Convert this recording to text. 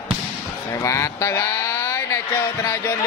សេវាទៅហើយណែចូលត្រយន្ត។